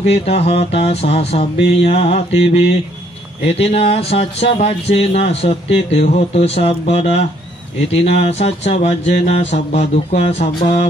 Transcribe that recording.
Sukhitā hotha saha sabbehi ñātibhi. Etena saccavajjena sotthi te hotu sabbadā. Etena saccavajjena sabbadukkhā sabba